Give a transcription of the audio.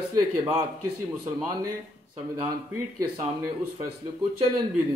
फैसले के बाद किसी मुसलमान ने संविधान पीठ के सामने उस फैसले को चैलेंज भी नहीं।